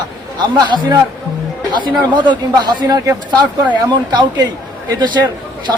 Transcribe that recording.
আমরা হাসিনার মতো কিংবা হাসিনাকে সার্ভ করা এমন কাউকেই এদেশের।